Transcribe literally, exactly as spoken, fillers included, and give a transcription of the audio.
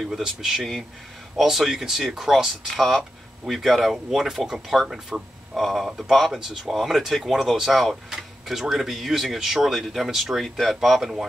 With this machine. Also, you can see across the top we've got a wonderful compartment for uh, the bobbins as well. I'm going to take one of those out because we're going to be using it shortly to demonstrate that bobbin winder.